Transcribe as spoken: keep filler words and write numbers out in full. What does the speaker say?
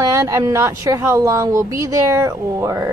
Land. I'm not sure how long we'll be there or